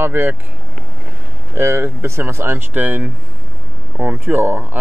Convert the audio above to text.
Fahrwerk ein bisschen was einstellen. Und ja,